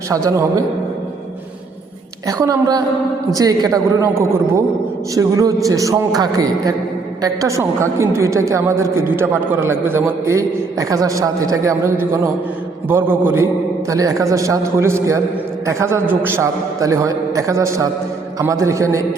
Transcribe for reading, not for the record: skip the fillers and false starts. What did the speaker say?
সাজানো হবে। এখন আমরা যে ক্যাটাগরির অঙ্ক করব সেগুলো হচ্ছে সংখ্যাকে একটা সংখ্যা, কিন্তু এটাকে আমাদেরকে দুইটা পার্ট করা লাগবে। যেমন এই 1007, এটাকে আমরা যদি কোনো বর্গ করি তাহলে 1007 হোল স্কোয়ার, 1000 যোগ 7 তাহলে হয় 1007। আমাদের এখানে।